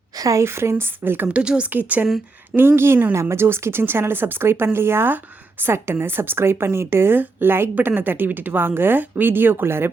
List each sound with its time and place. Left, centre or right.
0.3 s speech: right
1.3 s speech: centre
1.7 s a woman's voice: right
2.6 s speech: right
7.2 s speech: right